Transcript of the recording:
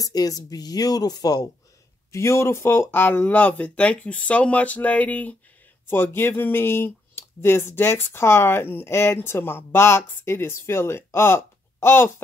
This is beautiful. Beautiful. I love it. Thank you so much, lady, for giving me this DexCard and adding to my box. It is filling up. Oh,